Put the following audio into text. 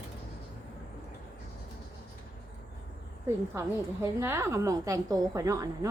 ปิ่นเขานี่ก็เห็นแล้วหมองแต่งตัวข่อยเนาะน่ะเนาะ